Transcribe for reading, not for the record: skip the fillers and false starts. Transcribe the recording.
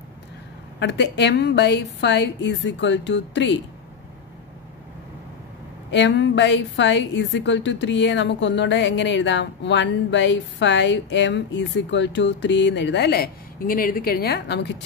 അടുത്ത m by 5 is equal to 3. M by 5 is equal to 3 നമുക്കൊന്നുകൂടെ എങ്ങനെ എഴുതാം? 1 by 5 m is equal to 3 എന്ന് എഴുതാം, അല്ലേ? ഇങ്ങനെ എഴുതി കഴിഞ്ഞാൽ നമുക്ക്.